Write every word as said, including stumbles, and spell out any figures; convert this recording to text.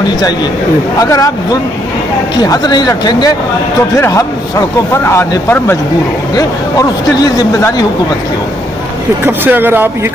होनी चाहिए। अगर आप जुल्म की हद नहीं रखेंगे तो फिर हम सड़कों पर आने पर मजबूर होंगे और उसके लिए जिम्मेदारी हुकूमत की होगी। कब से अगर आप ये।